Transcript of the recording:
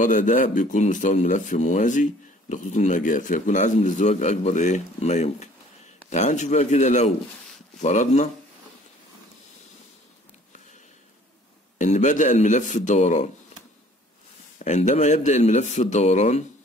الوضع ده بيكون مستوى الملف موازي لخطوط المجال، فيكون عزم الازدواج أكبر ما يمكن. تعال نشوف بقى كده، لو فرضنا إن بدأ الملف في الدوران، عندما يبدأ الملف في الدوران.